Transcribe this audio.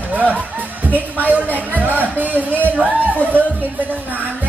กินไบโอแลกนั่นแหละดีอย่างงี้ลุงนี่กูซื้อกินไปตั้งนานแล้